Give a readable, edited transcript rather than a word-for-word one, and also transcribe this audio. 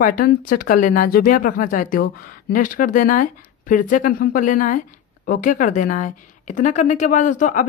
Pattern set कर लेना है जो भी आप रखना चाहते हो। नेक्स्ट कर देना है, फिर से कंफर्म कर लेना है, ओके कर देना है। इतना करने के बाद दोस्तों अब